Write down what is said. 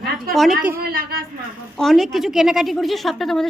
অনেক অনেক কিছু কেনাকাটি করেছি, সবটা তোমাদের।